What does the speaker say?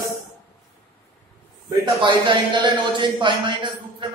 बेटा पाई का एंगल है, no change, pi minus दूसरे।